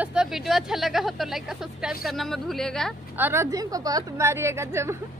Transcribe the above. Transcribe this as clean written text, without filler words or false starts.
दोस्तों वीडियो अच्छा लगा हो तो लाइक और सब्सक्राइब करना मत भूलिएगा और रजीम को बहुत मारिएगा जब।